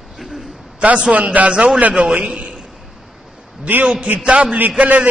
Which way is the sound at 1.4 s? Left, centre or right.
Right.